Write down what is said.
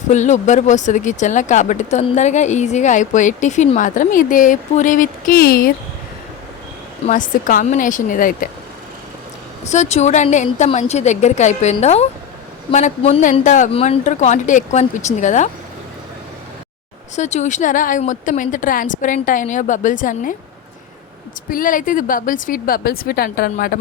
Full ఉబ్బరు పోస్తుంది కిచెన్లో. కాబట్టి తొందరగా ఈజీగా అయిపోయే టిఫిన్ మాత్రం ఇదే, పూరి విత్ కీర్. మస్తు కాంబినేషన్ ఇదైతే. సో చూడండి ఎంత మంచి దగ్గరికి అయిపోయిందో. మనకు ముందు ఎంత ఏమంటారు క్వాంటిటీ ఎక్కువ అనిపించింది కదా. సో చూసినారా అవి మొత్తం ఎంత ట్రాన్స్పరెంట్ అయినాయో బబుల్స్ అన్నీ. పిల్లలైతే ఇది bubble sweet bubble sweet అంటారు అనమాట.